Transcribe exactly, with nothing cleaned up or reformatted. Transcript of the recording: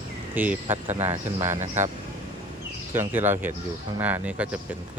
ที่พัฒนาขึ้นมานะครับ เครื่องที่เราเห็นอยู่ข้างหน้านี้ก็จะเป็น